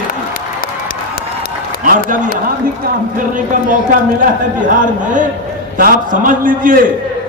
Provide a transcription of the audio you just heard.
और जब यहां भी काम करने का मौका मिला है बिहार में, तो आप समझ लीजिए।